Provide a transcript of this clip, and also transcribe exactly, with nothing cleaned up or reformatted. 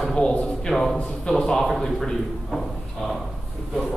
Holds. You know, it's philosophically pretty uh, uh, go for.